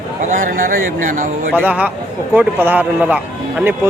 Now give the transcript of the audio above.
16.5 చెప్పినా. ఒక్కోటి 16.5. అన్ని.